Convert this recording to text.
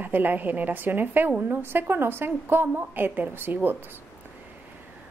De la generación F1 se conocen como heterocigotos.